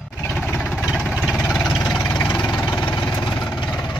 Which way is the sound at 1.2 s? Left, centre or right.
Centre.